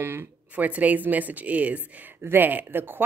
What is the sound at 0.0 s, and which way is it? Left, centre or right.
Speech, right.